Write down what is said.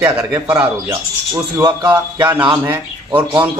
हत्या करके फरार हो गया। उस युवक का क्या नाम है और कौन।